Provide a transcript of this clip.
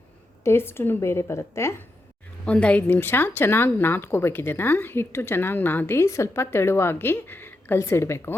ಟೇಸ್ಟೂ ಬೇರೆ ಬರುತ್ತೆ. ಒಂದು 5 ನಿಮಿಷ ಚೆನ್ನಾಗಿ ನಾದ್ಕೋಬೇಕು ಇದನ್ನು. ಹಿಟ್ಟು ಚೆನ್ನಾಗಿ ನಾದಿ ಸ್ವಲ್ಪ ತೆಳುವಾಗಿ ಕಲಸಿಡಬೇಕು.